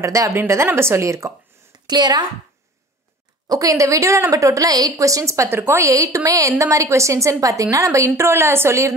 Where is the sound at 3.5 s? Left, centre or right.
Right.